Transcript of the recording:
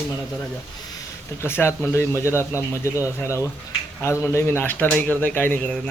मनाचा राजा. तर कसे आहात मंडळी? मजेत आहात ना? मजेतच असायला हवं. आज मंडळी मी नाश्ता नाही करत आहे, काही नाही करत आहे.